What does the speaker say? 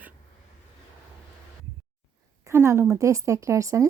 Kanalımı desteklerseniz.